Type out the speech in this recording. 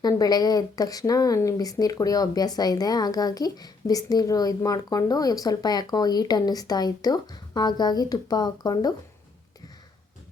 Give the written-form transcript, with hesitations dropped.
ನಾನು ಬೆಳಗ್ಗೆ ಎದ್ದ ತಕ್ಷಣ ಬಿಸಿನೀರು ಕುಡಿಯೋ ಅಭ್ಯಾಸ ಇದೆ. ಹಾಗಾಗಿ ಬಿಸಿನೀರು ಇದು ಮಾಡಿಕೊಂಡು ಸ್ವಲ್ಪ ಯಾಕೋ ಹೀಟ್ ಅನ್ನಿಸ್ತಾ ಇತ್ತು. ಹಾಗಾಗಿ ತುಪ್ಪ ಹಾಕ್ಕೊಂಡು.